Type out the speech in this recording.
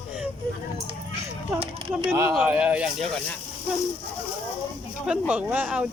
ทำเป็นห่วง อย่างเดียวก่อนนะ เพิ่นบอกว่าเอา